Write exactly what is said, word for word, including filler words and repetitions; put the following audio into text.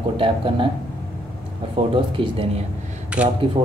आपको टैप करना है और फ़ोटोज़ खींच देनी है। तो आपकी फ़ोटो।